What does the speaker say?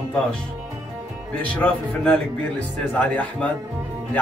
18 بإشراف الفنان الكبير الأستاذ علي أحمد. اللي.